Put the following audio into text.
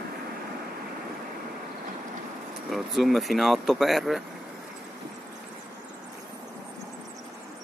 Lo zoom fino a 8x.